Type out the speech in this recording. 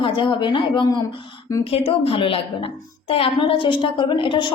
ভাজা হবে না এবং খেতেও ভালো লাগবে না। তাই আপনারা চেষ্টা করবেন এটা।